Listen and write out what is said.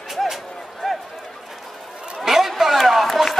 Bien, torero, ajustado.